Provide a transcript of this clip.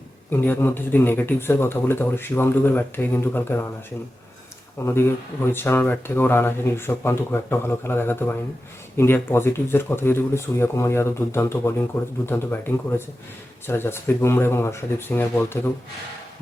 ইন্ডিয়ার মধ্যে যদি নেগেটিভসের কথা বলি, তাহলে শিবম দুবের ব্যাট থেকে কিন্তু কালকে রান আসেনি। অন্যদিকে রোহিত শর্মার ব্যাট থেকেও রান আসেনি। ঋষভ পন্থ খুব একটা ভালো খেলা দেখাতে পারেনি। ইন্ডিয়ার পজিটিভসের কথা যদি বলি, সূর্যা কুমার যাদব দুর্দান্ত বোলিং করে, দুর্দান্ত ব্যাটিং করেছে। এছাড়া জসপ্রীত বুমরা এবং হর্ষদীপ সিংয়ের বল থেকেও।